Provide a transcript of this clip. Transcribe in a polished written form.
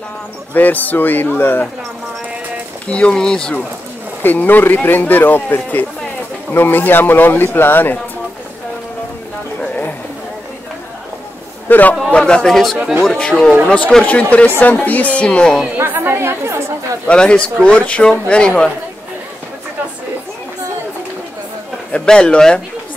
verso il Kiyomizu, che non riprenderò perché non mi chiamo Lonely Planet. Però guardate che scorcio, uno scorcio interessantissimo. Guarda che scorcio, vieni qua. È bello, eh?